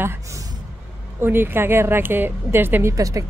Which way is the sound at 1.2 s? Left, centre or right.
Right.